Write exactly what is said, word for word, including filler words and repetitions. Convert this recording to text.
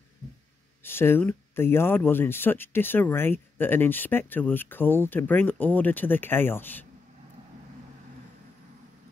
Soon, the yard was in such disarray that an inspector was called to bring order to the chaos.